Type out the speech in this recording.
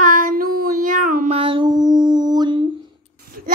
Kanu ya'malun.